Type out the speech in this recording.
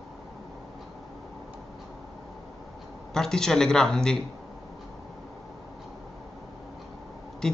Particelle grandi.